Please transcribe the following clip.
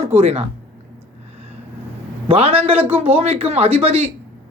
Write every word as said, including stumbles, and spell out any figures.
கூறினான். வானங்களுக்கும் பூமிக்கும் அதிபதி.